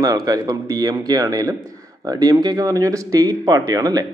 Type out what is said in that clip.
ആൾക്കാർ, ഇപ്പം DMK ആണെങ്കിലും DMK എന്ന് പറഞ്ഞ ഒരു സ്റ്റേറ്റ് പാർട്ടിയാണല്ലേ.